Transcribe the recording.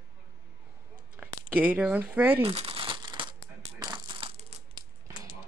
Gator and Freddy.